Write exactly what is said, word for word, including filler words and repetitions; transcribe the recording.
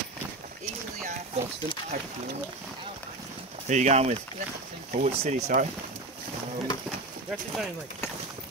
Easily uh, Boston. Who are you going with? For which city, sorry? Um, You're actually saying like.